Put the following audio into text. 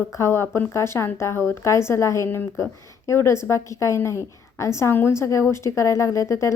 ओळखावं आपण का शांत आहोत, काय झालं आहे नेमकं, एवढंच, बाकी काही नाही. आणि सांगून सगळ्या गोष्टी करायला लागल्या तर त्याला.